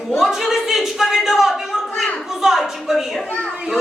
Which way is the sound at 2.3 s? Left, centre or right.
Centre.